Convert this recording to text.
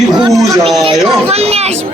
পূজায়। কখন নিয়ে আসবে?